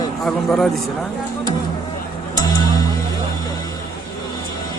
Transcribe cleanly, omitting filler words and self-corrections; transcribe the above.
আগুন ধরা দিছে না।